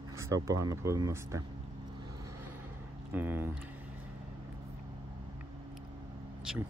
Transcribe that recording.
Став погано плодоносити. Чим